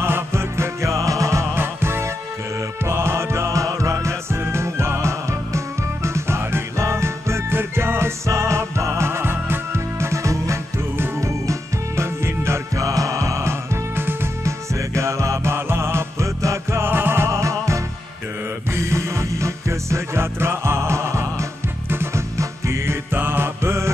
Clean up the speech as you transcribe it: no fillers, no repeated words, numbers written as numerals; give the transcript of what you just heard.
Bekerja kepada rakyat semua, marilah bekerja sama untuk menghindarkan segala malapetaka demi kesejahteraan kita.